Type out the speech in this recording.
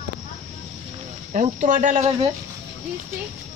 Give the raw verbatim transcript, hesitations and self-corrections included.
এখন তোমার ডায়লগ আসবে।